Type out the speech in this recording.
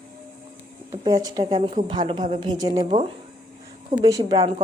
তো পেঁয়াজটাকে আমি খুব ভালোভাবে ভেজে নেব, খুব বেশি ব্রাউন।